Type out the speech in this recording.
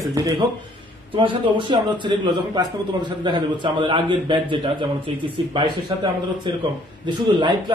যেটাই হোক, তোমার সাথে অবশ্যই আমরা হচ্ছে রেগুলার যখন ক্লাস নেবো তোমাদের সাথে দেখা যাবে হচ্ছে আমাদের আগের ব্যাচ যেটা, যেমন হচ্ছে HSC 22-এর সাথে আমাদের হচ্ছে এরকম যে শুধু লাইভ ক্লাস।